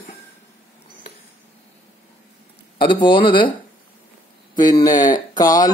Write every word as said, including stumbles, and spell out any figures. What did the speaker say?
അത് പോകുന്നത് പിന്നെ കാൽ.